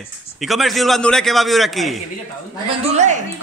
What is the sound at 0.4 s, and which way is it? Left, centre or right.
Speech, centre.